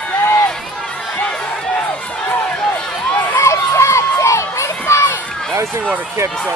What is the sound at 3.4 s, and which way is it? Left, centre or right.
Crowd, left.